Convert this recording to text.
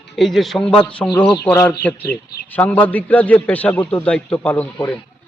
এই যে সংবাদ সংগ্রহ করার ক্ষেত্রে সাংবাদিকরা যে পেশাগত দায়িত্ব পালন করেন,